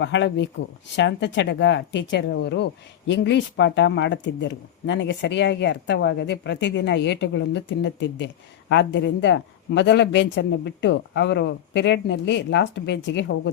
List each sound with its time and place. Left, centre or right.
0.0 s speech: left